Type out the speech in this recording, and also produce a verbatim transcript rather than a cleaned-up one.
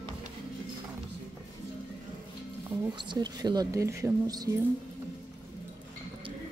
Auch sehr Philadelphia Museum.